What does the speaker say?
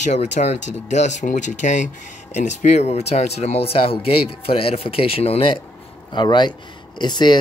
Shall return to the dust from which it came, and the spirit will return to the Most High who gave it, for the edification on that. All right. It says.